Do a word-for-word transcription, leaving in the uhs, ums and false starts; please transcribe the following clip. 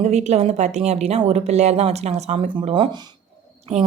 எங்கள் வீட்டில் வந்து பார்த்திங்க அப்படின்னா ஒரு பிள்ளையார் தான் வச்சு நாங்கள் சாமி கும்பிடுவோம். எங்கள்.